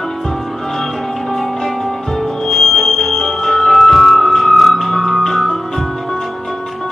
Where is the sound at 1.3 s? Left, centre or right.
Centre.